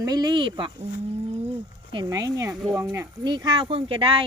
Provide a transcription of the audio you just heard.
ไม่รีบอ่ะ เห็นไหมเนี่ยรวงเนี่ย นี่ข้าวเพิ่งจะได้